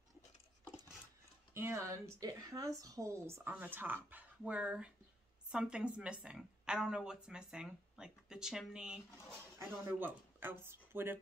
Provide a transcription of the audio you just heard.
And it has holes on the top where something's missing. I don't know what's missing, like the chimney. I don't know what else would have